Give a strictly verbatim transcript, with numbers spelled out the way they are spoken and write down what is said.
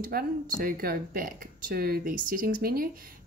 Button to go back to the settings menu.